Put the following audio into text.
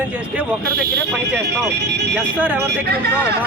చేస్తే ఒకరి దగ్గరే పని చేస్తాం. ఎస్ఆర్ ఎవరి దగ్గర ఉందో మా